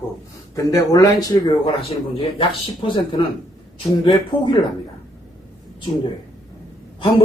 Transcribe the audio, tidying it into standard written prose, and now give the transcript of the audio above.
근데 온라인 치료 교육을 하시는 분 중에 약 10%는 중도에 포기를 합니다. 중도에. 환불.